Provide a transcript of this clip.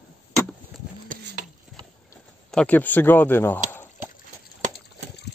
Takie przygody, no.